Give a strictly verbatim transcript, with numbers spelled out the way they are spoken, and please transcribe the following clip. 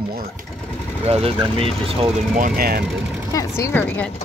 Work rather than me just holding one hand. And Can't see very good.